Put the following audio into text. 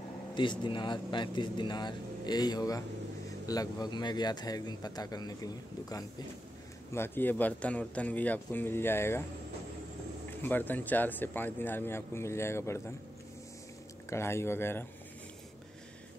30 दिनार, 35 दिनार यही होगा लगभग। मैं गया था एक दिन पता करने के लिए दुकान पे। बाकी ये बर्तन वर्तन भी आपको मिल जाएगा। बर्तन 4 से 5 दिनार में आपको मिल जाएगा बर्तन, कढ़ाई वगैरह।